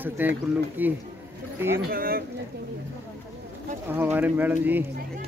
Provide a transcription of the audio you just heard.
सकते हैं कुल्लू की टीम, हमारे मैडम जी।